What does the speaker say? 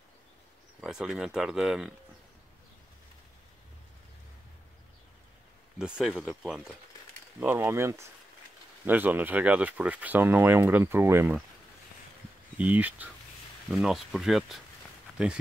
Vai-se alimentar da seiva da planta. Normalmente, nas zonas regadas por aspersão não é um grande problema. E isto, no nosso projeto, tem sido